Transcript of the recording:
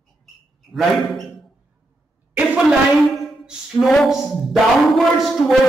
right? If a line slopes downwards towards